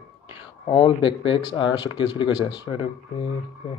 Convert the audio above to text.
All backpacks are suitcase বুলি কৈছে। চ' এইটো।